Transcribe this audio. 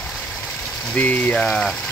The